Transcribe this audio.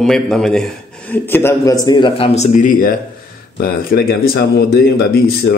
Made namanya. Kita buat sendiri, rekam sendiri ya. Nah, kita ganti sama mode yang tadi.